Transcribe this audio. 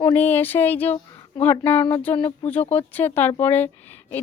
উনি এসে এই যে ঘট নাড়ানোর জন্য পুজো করছে, তারপরে।